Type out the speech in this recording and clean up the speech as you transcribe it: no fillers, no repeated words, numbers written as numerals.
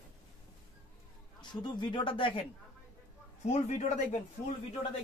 শুধু ভিডিওটা দেখেন, ফুল ভিডিওটা দেখবেন, ফুল ভিডিওটা।